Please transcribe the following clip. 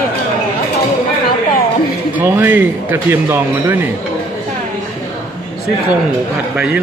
มะพร้าวปลอม เขาให้กระเทียมดองมาด้วยนี่ ใช่ ซี่โครงหมูผัดใบยี่